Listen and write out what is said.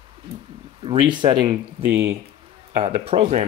Resetting the program.